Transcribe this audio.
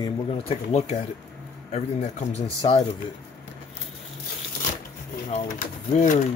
And we're going to take a look at it, everything that comes inside of it. You know, I was very,